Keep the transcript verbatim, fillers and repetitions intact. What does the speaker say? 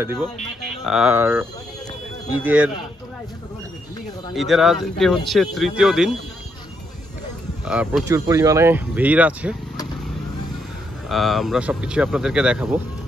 দিব। আর ঈদের ঈদের আজকে হচ্ছে তৃতীয় দিন, প্রচুর পরিমাণে ভিড় আছে। আমরা সবকিছু আপনাদেরকে দেখাবো।